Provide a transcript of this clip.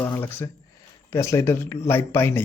আনা লাগছে, প্যাচ লাইটের লাইট পাই নাই।